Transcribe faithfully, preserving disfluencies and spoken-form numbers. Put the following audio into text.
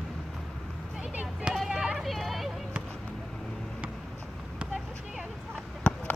这一定进啊！再不进还是惨。